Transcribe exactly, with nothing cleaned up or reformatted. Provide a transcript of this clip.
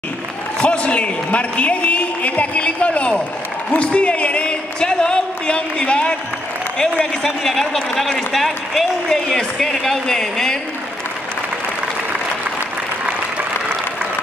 Josle, Markiegi eta Kilikolo. Guztiei ere txalo handi handi bat, eurak izan dira gaurko protagonistak, eurei esker gaude hemen.